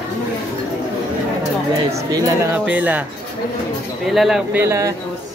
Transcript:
Ayan, guys, pila lang ha, pila. Pila lang, pila.